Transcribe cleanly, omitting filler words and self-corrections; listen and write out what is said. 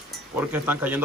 Porque están cayendo.